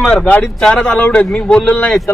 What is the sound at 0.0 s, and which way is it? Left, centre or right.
A man's voice, centre.